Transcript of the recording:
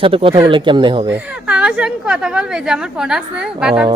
সাথে কথা বললে কেমনে হবে? আমার সঙ্গে কথা বলবে যে আমার ফোন আছে বাটন।